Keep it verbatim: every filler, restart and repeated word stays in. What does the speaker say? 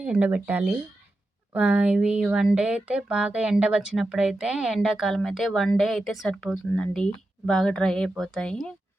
ఎండబెట్టాలి. ఇవి one day అయితే బాగా ఎండ వచ్చినప్పుడు అయితే, ఎండాకాలం అయితే వన్ డే అయితే సరిపోతుందండి, బాగా డ్రై అయిపోతాయి.